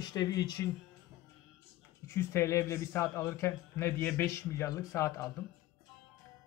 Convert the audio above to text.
İşlevi için 200 TL bile bir saat alırken ne diye 5 milyarlık saat aldım.